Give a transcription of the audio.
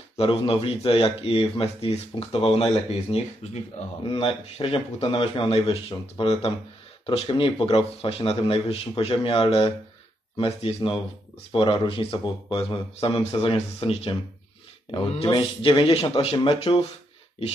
Zarówno w lidze, jak i w Mestis punktował najlepiej z nich. Aha. Średnią punktów na mecz miał najwyższą. To prawda tam troszkę mniej pograł właśnie na tym najwyższym poziomie, ale w Mestis no spora różnica, bo powiedzmy w samym sezonie zasadniczym miał 98 meczów i